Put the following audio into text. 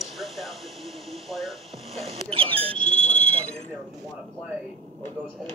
Stripped out the DVD player. Yeah, you can buy a cheap one and plug it in there if you want to play or those old.